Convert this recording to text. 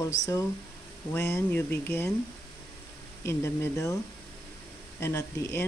Also, when you begin, in the middle, and at the end.